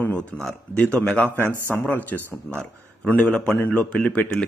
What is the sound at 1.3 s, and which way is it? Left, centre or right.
Speech, right.